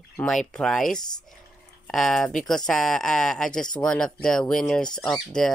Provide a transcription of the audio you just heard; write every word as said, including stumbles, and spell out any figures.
my prize, uh, because I, I, I just one of the winners of the.